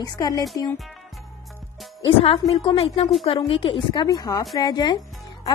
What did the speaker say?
Mix कर लेती हूँ। इस हाफ मिल्क को मैं इतना कुक करूंगी कि इसका भी हाफ रह जाए। अब।